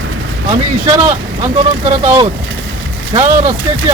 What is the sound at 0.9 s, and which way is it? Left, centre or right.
Speech, centre.